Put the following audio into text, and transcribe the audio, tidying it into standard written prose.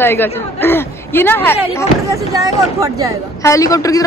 ये ना हेलीकॉप्टर कैसे जाएगा और फट जाएगा। हेलीकॉप्टर की।